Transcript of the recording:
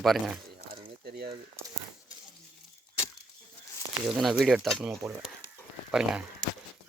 பாருங்கள். யாருமே தெரியாது. இது வந்து நான் வீடியோ எடுத்து அப்புறமா போடுவேன். பாருங்கள்.